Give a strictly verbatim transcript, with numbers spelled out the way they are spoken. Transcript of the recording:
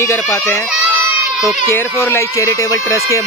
कर पाते हैं। तो care for life charitable trust के।